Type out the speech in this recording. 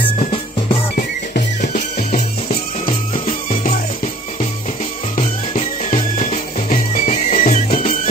(no speech)